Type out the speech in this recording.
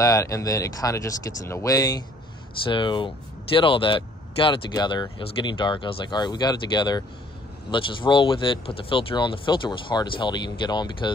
That, and then it kind of just gets in the way. So did all that, got it together. It was getting dark. I was like, all right, we got it together. Let's just roll with it. Put the filter on. The filter was hard as hell to even get on because